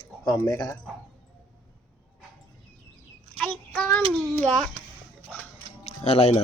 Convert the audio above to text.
หอมไหมคะ ไอ้ก็มีแยะ อะไรเหรอ?